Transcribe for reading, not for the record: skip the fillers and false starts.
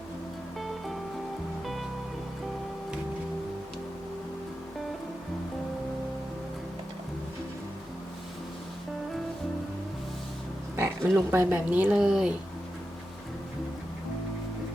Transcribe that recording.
แปะมันลงไปแบบนี้เลย